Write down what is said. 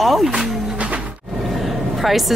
Prices.